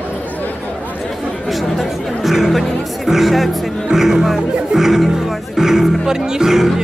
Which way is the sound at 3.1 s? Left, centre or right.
Centre.